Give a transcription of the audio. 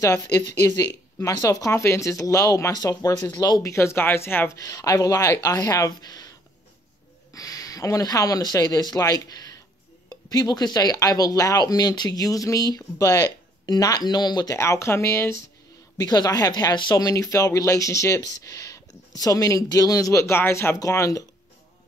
Stuff, if is it my self-confidence is low, my self-worth is low because guys have, I want to say this, like, people could say I've allowed men to use me, but not knowing what the outcome is, because I have had so many failed relationships, so many dealings with guys have gone.